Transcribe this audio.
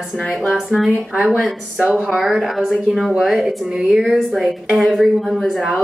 Night last night. I went so hard. I was like, you know what? It's New Year's. Like, everyone was out.